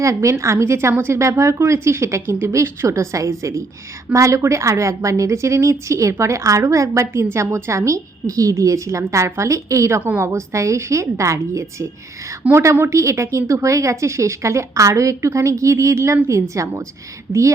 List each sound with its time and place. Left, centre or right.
0.0 s a woman's voice: right
10.2 s a woman's voice: right